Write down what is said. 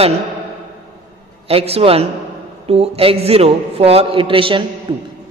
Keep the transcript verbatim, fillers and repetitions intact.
X one to X zero for iteration two.